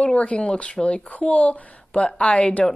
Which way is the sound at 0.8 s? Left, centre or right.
Left.